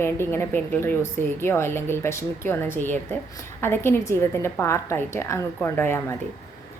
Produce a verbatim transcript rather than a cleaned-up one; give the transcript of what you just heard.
വേണ്ടി ഇങ്ങനെ pain killer use ചെയ്യുകയോ അല്ലെങ്കിൽ വിഷമിക്കുകയോ ഒന്നും ചെയ്യരുത്. അതൊക്കെ ഇനി ജീവിതത്തിന്റെ പാർട്ടായിട്ട് അങ്ങ് കൊണ്ടുപോയാൽ മതി.